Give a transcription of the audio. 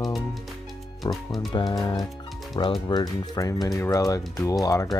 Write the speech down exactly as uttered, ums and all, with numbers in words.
Brooklyn back, Relic Virgin, Frame Mini Relic, dual autograph.